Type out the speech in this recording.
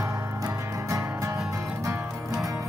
(no speech)